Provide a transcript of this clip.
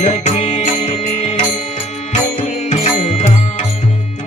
केले पुण्यदान.